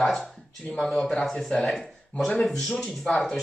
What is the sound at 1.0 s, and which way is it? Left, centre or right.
Speech, centre.